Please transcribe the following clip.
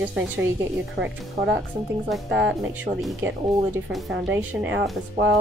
Just make sure you get your correct products and things like that. Make sure that you get all the different foundation out as well.